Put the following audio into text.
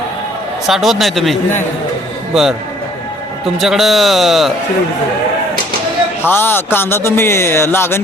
साठवत नाही तुम्ही? बर, तुमच्याकडं हा कांदा तुम्ही लागण.